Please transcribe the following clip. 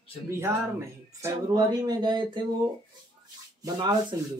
बिहार नहीं, फरवरी में गए थे वो बनारस हिंदू।